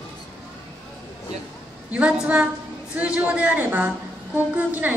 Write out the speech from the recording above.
油圧は通常であれば航空機内。